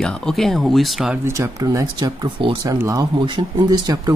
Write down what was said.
Okay, we start the chapter, next chapter, force and law of motion. In this chapter